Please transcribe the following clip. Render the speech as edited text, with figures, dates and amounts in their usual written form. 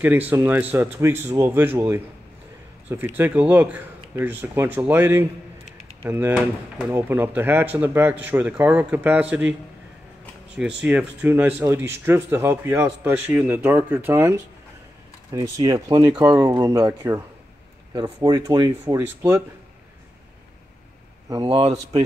Getting some nice tweaks as well visually. So if you take a look, there's your sequential lighting, and then I'm going to open up the hatch in the back to show you the cargo capacity. So you can see you have two nice LED strips to help you out, especially in the darker times. And you see you have plenty of cargo room back here. Got a 40-20-40 split and a lot of space.